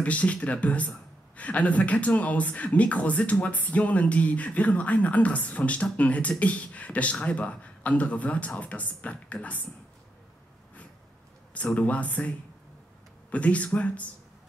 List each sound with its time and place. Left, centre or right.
0.0 s a man's voice: left
11.5 s a man's voice: left
13.3 s a man's voice: left